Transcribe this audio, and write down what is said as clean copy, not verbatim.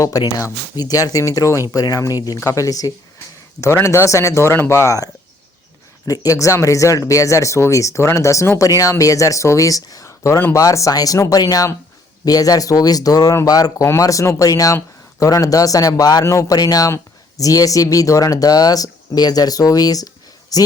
પરિણામ. વિદ્યાર્થી મિત્રો, અહીં પરિણામની લિંક આપેલી છે. ધોરણ 10 અને ધોરણ 12 એક્ઝામ રિઝલ્ટ 2024. ધોરણ 10નું પરિણામ 2024, ધોરણ 12 સાયન્સનું પરિણામ 2024, ધોરણ 12 કોમર્સનું પરિણામ, ધોરણ 10 અને 12નું પરિણામ, જીએસઈબી ધોરણ 10 2024.